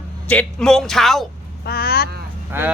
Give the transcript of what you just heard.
7 โมงเช้า ปาด